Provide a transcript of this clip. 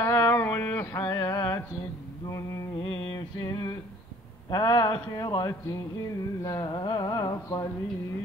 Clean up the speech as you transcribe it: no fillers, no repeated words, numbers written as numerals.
الحياة الدنيا في الآخرة إلا قليل.